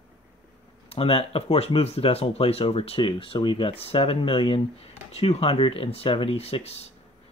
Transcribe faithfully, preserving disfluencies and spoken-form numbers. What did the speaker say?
And that, of course, moves the decimal place over two. So we've got seven million two hundred seventy-six.